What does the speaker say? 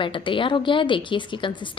Batter तैयार हो गया है। देखिए इसकी कंसिस्टेंसी।